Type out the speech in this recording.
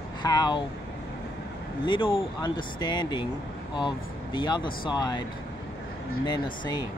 How little understanding of the other side men are seeing.